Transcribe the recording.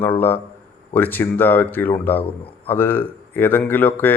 എന്നുള്ള ഒരു ചിന്ത ആ വ്യക്തിയിലുണ്ടാകുന്നു. അത് ഏതെങ്കിലുമൊക്കെ.